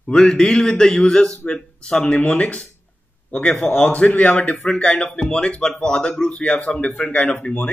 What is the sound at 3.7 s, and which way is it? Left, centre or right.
Speech, left.